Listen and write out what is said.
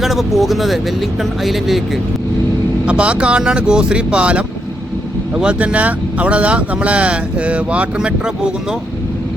ഇപ്പോൾ പോകുന്നത്, വെല്ലിംഗ്ടൺ ഐലൻഡിലേക്ക്. അപ്പോൾ ആ കാണുന്നതാണ് ഗോശ്രീ പാലം. അതുപോലെ തന്നെ അവിടെ നമ്മളെ വാട്ടർ മെട്രോ പോകുന്നു.